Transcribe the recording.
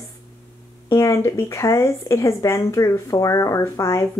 And because it has been through 4 or 5